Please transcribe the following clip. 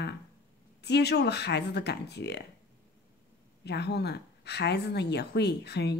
接受了孩子的感觉，然后呢，孩子呢也会很。